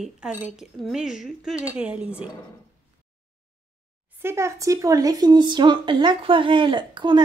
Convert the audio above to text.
Avec mes jus que j'ai réalisés. C'est parti pour les finitions. L'aquarelle qu'on a